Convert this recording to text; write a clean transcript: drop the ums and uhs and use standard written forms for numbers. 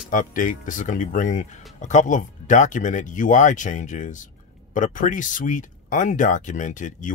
Update. This is going to be bringing a couple of documented UI changes, but a pretty sweet undocumented